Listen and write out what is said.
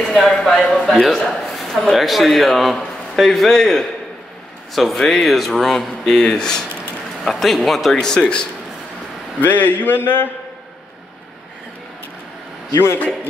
Now everybody will find yourself. Actually, hey Vea. So Vea's room is, I think, 136. Vea, you in there? You in?